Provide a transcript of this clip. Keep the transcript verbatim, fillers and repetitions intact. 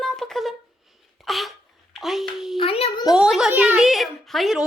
Al bakalım. Al. Ay. Anne bunu Boğulabilir. Hayır.